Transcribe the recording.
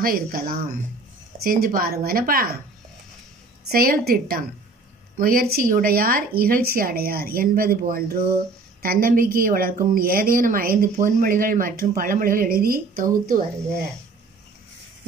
இருக்கலாம். செஞ்சு பாருங்க. என்னப்பா? செயல் திட்டம். முயற்சியுடையார் இகழ்ச்சி அடையார் என்பது போன்று தன்னம்பிக்கையை வளர்க்கும் ஏதேனும் 5 பொன்மொழிகள் மற்றும் பழமொழிகள் எழுதி தொகுத்து வருக.